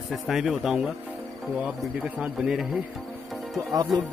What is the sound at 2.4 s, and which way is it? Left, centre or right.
Speech, centre.